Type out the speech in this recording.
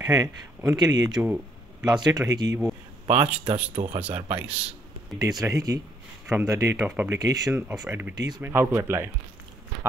हैं उनके लिए जो लास्ट डेट रहेगी वो 5/10/2022 डेज रहेगी from the date of publication of advertisement. How to apply?